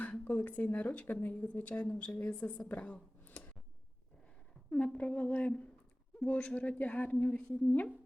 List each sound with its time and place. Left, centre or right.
0.3 s speech: left
1.0 s speech: left
1.3 s a woman's voice: left
4.7 s a woman's voice: left